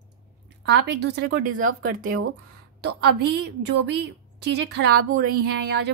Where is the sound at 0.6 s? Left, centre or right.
Right.